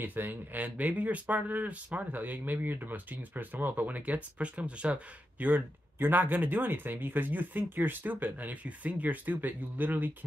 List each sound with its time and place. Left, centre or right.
0.0 s speech: right